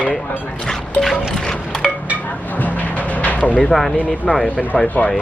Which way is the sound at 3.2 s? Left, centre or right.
Left.